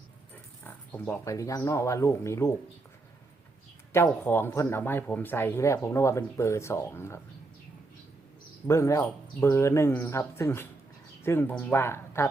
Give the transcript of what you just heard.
ผมบอกไปหรือยังเนาะว่าลูกมีลูก เจ้าของเพิ่นเอามาให้ผมใส่ที่แรกผมนึกว่าเป็นเบอร์2ครับ เบิ้งแล้วเบอร์1ครับ ซึ่งผมว่าถ้า